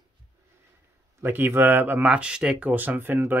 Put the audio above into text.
Like either a matchstick or something, but